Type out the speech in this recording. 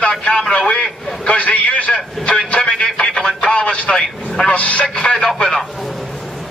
That camera away because they use it to intimidate people in Palestine, and we're sick fed up with them.